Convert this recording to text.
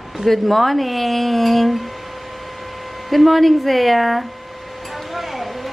Good morning. Good morning, Zaya.